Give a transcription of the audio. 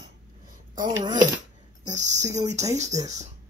All right, let's see how we taste this.